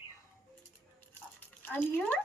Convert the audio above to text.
I'm here.